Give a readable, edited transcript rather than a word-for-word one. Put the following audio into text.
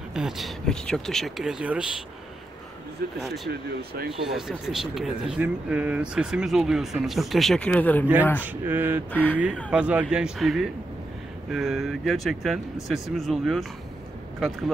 Evet, peki çok teşekkür ediyoruz. Biz de teşekkür ediyoruz Sayın Kobat. Çok teşekkür ederim. Bizim sesimiz oluyorsunuz. Çok teşekkür ederim. Genç TV, Pazar Genç TV gerçekten sesimiz oluyor. Katkılar.